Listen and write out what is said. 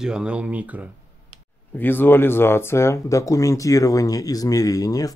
Dionel Micro. Визуализация, документирование измерения в